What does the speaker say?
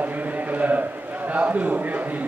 Manakala WFD.